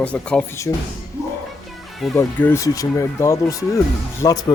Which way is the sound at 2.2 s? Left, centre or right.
Centre.